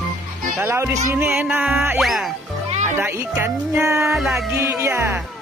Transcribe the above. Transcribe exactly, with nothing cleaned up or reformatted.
Kalau di sini enak ya. Ada ikannya lagi ya.